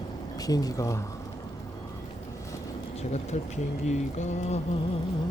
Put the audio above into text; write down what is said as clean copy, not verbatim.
제가 탈 비행기가.